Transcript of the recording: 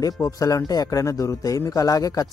పోప్సలు అంటే ఎక్కడైనా దొరుకుతాయి మీకు. అలాగే.